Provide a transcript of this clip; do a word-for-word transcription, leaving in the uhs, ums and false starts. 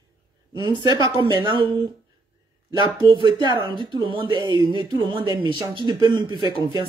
Hmm, c'est pas comme maintenant où la pauvreté a rendu tout le monde est haineux, tout le monde est méchant. Tu ne peux même plus faire confiance.